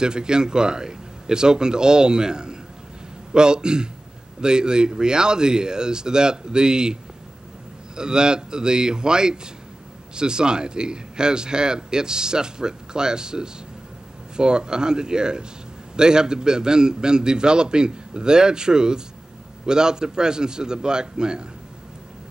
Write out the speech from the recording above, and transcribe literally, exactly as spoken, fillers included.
Inquiry. It's open to all men. Well, the, the reality is that the, that the white society has had its separate classes for a hundred years. They have been, been developing their truth without the presence of the black man.